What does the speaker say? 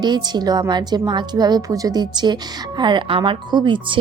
ছিল আমার যে মা কীভাবে পুজো দিচ্ছে, আর আমার খুব ইচ্ছে।